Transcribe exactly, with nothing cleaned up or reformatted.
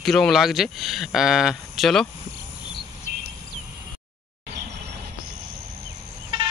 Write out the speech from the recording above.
কীরকম লাগছে। চলো।